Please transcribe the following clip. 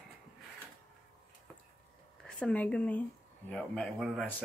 It's a Mega Man. Yeah, what did I say?